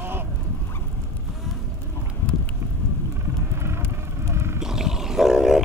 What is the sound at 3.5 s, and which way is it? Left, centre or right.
Vehicle, right.